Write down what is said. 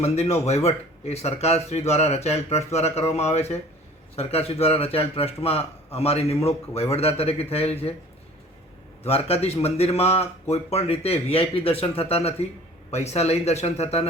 મંદિરનો વહીવટ એ સરકારશ્રી દ્વારા રચાયેલ ટ્રસ્ટ દ્વારા કરવામાં આવે છે. સરકારશ્રી દ્વારા રચાયેલ ટ્રસ્ટમાં અમારી નિમણૂક વહીવટદાર તરીકે થયેલી છે. દ્વારકાધીશ મંદિરમાં કોઈપણ રીતે વીઆઈપી દર્શન થતા નથી, પૈસા લઈને દર્શન થતા નથી.